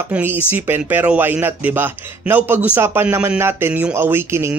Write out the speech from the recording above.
Kung iisipin, pero why not, 'di ba? Now pag-usapan naman natin yung awakening.